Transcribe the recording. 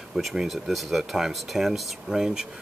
which means that this is a times 10 range.